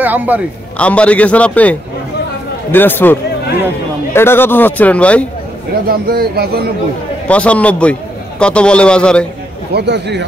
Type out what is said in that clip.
আমবাড়ি। আমবাড়ি গেছেন আপনি? দিনাজপুর। এটা কত চাচ্ছিলেন ভাই? এটা দাম 95। 95। কত বলে বাজারে? 85।